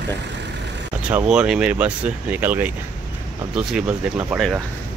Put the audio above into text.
अच्छा वो रही मेरी बस, निकल गई। अब दूसरी बस देखना पड़ेगा।